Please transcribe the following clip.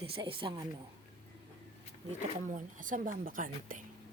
Sa isang ano. Dito ka muna. Asan ba ang bakante?